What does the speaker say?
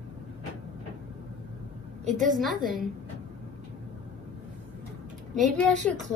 It does nothing. Maybe I should close.